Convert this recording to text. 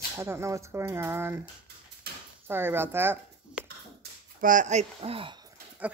I don't know what's going on. Sorry about that. But